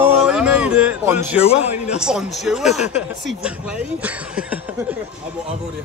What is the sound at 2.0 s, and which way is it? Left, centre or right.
Speech, centre.